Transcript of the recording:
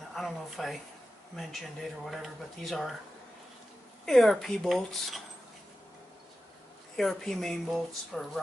I don't know if I mentioned it or whatever, but these are ARP bolts, ARP main bolts, or